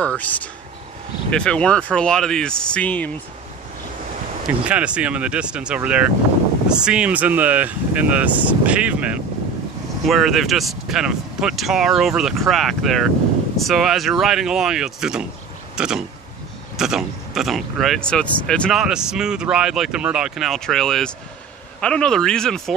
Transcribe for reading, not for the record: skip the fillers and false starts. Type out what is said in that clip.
Worst if it weren't for a lot of these seams. You can kind of see them in the distance over there. The seams in the pavement where they've just kind of put tar over the crack there. So as you're riding along, you go dum, dum, dum, dum, right? So it's not a smooth ride like the Murdock Canal Trail is. I don't know the reason for